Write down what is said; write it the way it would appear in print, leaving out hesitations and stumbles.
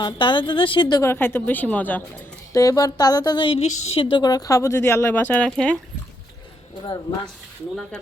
তাজা তাজা সিদ্ধ করে খাইতে বেশি মজা। তো এবার তাজা তাজা ইলিশ সিদ্ধ করে খাবো যদি আল্লাহ বাঁচা রাখে। এবার মাছ নোনা।